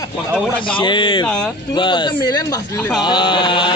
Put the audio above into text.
Chef बस. मेल्यान भासलेले. हा.